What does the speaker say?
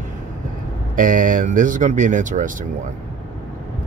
And this is going to be an interesting one.